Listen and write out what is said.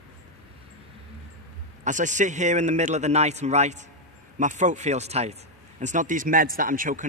As I sit here in the middle of the night and write, my throat feels tight, and it's not these meds that I'm choking.